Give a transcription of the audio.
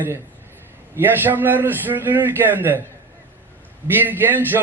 Yaşamlarını sürdürürken de bir genç.